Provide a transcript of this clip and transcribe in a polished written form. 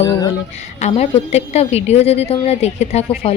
বলে। আমার প্রত্যেকটা ভিডিও যদি তোমরা দেখে থাকো, ফলো।